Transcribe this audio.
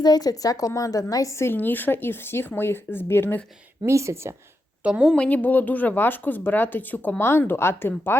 Здається, ця команда найсильніша із всіх моїх збірних місяця. Тому мені було дуже важко збирати цю команду, а тим паче.